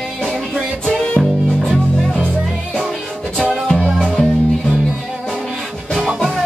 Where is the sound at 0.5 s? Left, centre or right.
Left.